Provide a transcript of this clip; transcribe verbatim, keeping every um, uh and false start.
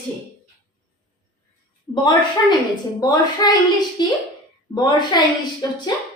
বর্ষা নেমেছে। বর্ষা ইংলিশ কি? বর্ষা ইংলিশ হচ্ছে।